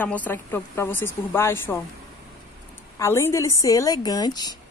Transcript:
Vou mostrar aqui pra vocês por baixo, ó. Além dele ser elegante,